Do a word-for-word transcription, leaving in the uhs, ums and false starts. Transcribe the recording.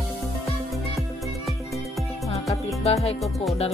Mga kapitbahay ko po.